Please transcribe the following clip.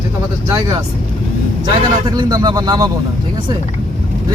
যেহেতু আমাদের জায়গা আছে, জায়গা না থাকলে কিন্তু আমরা আবার নামাবো না, ঠিক আছে?